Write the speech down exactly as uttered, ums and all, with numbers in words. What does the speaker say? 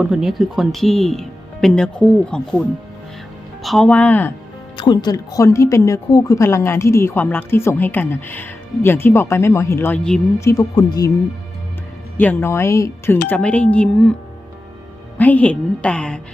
คนคนนี้คือคนที่เป็นเนื้อคู่ของคุณ เพราะว่าคุณจะคนที่เป็นเนื้อคู่คือพลังงานที่ดีความรักที่ส่งให้กันนะอย่างที่บอกไปแม่หมอเห็นรอยยิ้มที่พวกคุณยิ้ม อย่างน้อยถึงจะไม่ได้ยิ้มให้เห็นแต่